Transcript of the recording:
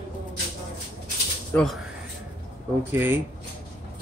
Oh, okay.